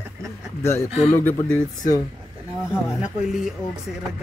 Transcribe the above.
Da, tulog na po diretso. Tanaw hawa na ko'y liog sa.